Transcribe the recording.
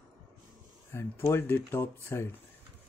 and fold the top side.